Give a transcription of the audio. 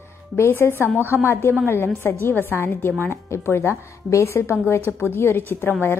ബേസിൽ സമൂഹമാധ്യമങ്ങളിലും സജീവ സാന്നിധ്യമാണ്. ഇപ്പോഴിതാ ബേസിൽ പങ്കുവച്ച പുതിയൊരു ചിത്രം വൈറൽ.